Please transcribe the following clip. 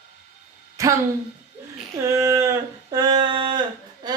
Thăng.